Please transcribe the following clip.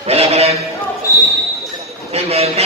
Wala pa rin.